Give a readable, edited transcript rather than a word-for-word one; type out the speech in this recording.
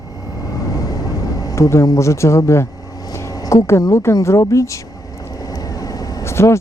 Tutaj możecie sobie kuken luken zrobić. Strasznie.